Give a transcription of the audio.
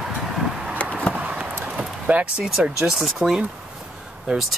Back seats are just as clean. There's